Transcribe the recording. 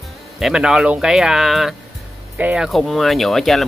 Để mình đo luôn cái khung nhựa trên là.